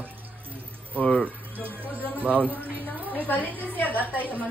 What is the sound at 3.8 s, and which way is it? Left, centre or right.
Speech, left.